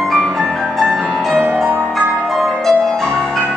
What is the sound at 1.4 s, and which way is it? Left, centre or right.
Music, right.